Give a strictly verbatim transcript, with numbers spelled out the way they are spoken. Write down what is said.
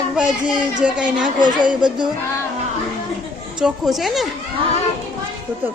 શાકભાજી જે કાંઈ નાખો છો એ બધું ચોખ્ખું છે ને? તો તો.